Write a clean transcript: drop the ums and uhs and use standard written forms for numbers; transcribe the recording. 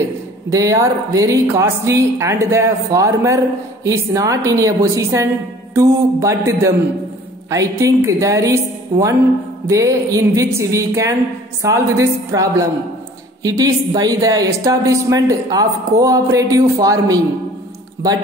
They are very costly and the farmer is not in a position to bud them. I think there is one way in which we can solve this problem. It is by the establishment of cooperative farming. But